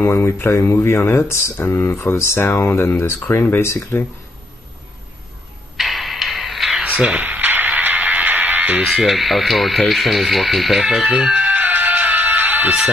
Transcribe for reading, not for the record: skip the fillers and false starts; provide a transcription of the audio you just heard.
When we play a movie on it, and for the sound and the screen basically. So you see that autorotation is working perfectly. The